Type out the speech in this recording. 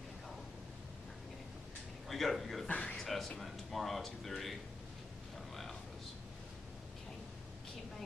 Gonna go. I'm gonna go. You gotta finish the test, and then tomorrow at 2:30, come to my office. Can I keep my